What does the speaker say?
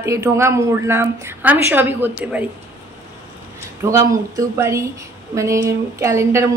ঠোঙা মুড়লাম, আমি সবই করতে পারি, ঠোঙা মুড়তেও পারি, মানে ক্যালেন্ডার।